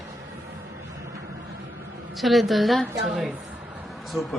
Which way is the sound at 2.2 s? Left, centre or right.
Centre.